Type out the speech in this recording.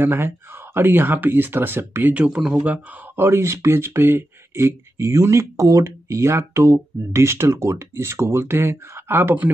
जाना है और यहाँ पे इस तरह से पेज ओपन होगा और इस पेज पे एक यूनिक कोड या तो डिजिटल कोड इसको बोलते हैं। आप अपने।